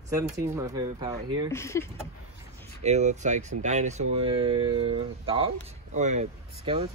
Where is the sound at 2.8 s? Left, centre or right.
Right.